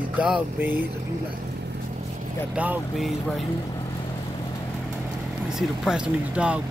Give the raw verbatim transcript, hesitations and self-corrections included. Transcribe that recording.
These dog beds, if you like. You got dog beds right here. Let me see the price on these dog.